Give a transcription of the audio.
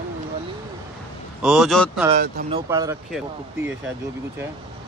वो जो हमने वो पाल रखी है वो कुत्ती है शायद, जो भी कुछ है।